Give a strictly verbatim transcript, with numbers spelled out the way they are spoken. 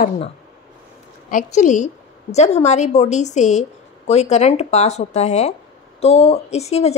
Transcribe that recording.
करना। एक्चुअली जब हमारी बॉडी से कोई करंट पास होता है तो इसकी वजह।